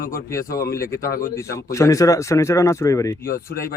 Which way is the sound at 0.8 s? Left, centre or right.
Centre.